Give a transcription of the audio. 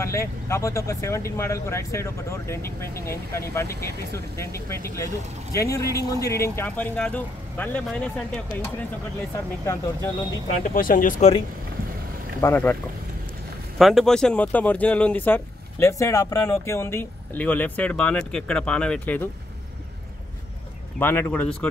బండ్లే. కాకపోతే ఒక 17 మోడల్కు right side ఒక door denting painting అయింది. కానీ ఈ బండికి ఏ పీసు డెంటింగ్ పెయింటింగ్ లేదు. జెన్యున్ రీడింగ్ ఉంది, రీడింగ్ ట్యాంపరింగ్ కాదు. బండ్లే మైనస్ అంటే ఒక ఇన్సూరెన్స్ ఒకటి లేదు సార్, మిగతా అంత ఒరిజినల్ ఉంది. ఫ్రంట్ పొజిషన్ చూసుకోర్రి, బానట్ పట్టుకో. ఫ్రంట్ పొజిషన్ మొత్తం ఒరిజినల్ ఉంది sir. Left side apron okay ఉంది. ఇగో లెఫ్ట్ సైడ్ బానట్కి ఎక్కడ పాన పెట్టలేదు, బానట్ కూడా చూసుకో.